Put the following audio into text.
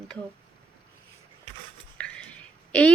এই।